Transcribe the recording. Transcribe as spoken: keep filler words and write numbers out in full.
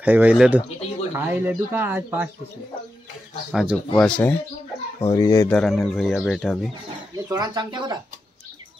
खाई भाई ले दो। खाई ले दू का आज पाँच। आज उपवास है। और ये इधर अनिल भैया बैठा अभी।